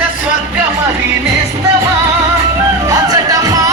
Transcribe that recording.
స్వర్గమది నేస్తమా అచట.